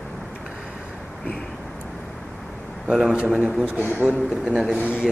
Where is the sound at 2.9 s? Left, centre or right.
Centre.